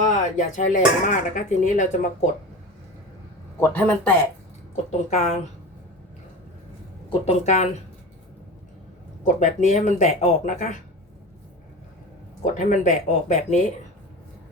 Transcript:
อย่าใช้แรงมากนะคะ ทีนี้เราจะมากด กดให้มันแตก กดตรงกลาง กดตรงกลาง กดแบบนี้ให้มันแบะออกนะคะ กดให้มันแบะออกแบบนี้